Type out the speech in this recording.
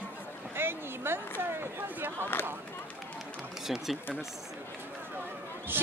哎，你们在外边好不好？行行，那。